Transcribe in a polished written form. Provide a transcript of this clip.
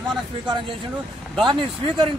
ప్రమాణ స్వీకారం చేసిండు. దాన్ని స్వీకరించి.